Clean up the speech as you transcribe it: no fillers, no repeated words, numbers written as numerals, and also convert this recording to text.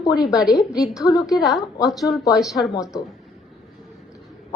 পরিবারে বৃদ্ধ লোকেরা অচল পয়সার মতো।